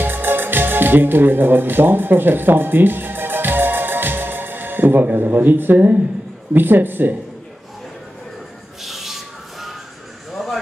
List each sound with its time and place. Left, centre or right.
0.0 s music: right
6.5 s speech: right
8.8 s a sound: centre
10.3 s vehicle: centre